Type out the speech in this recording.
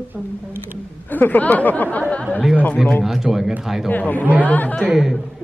呢個你明下做人嘅態度啊，咩都即係。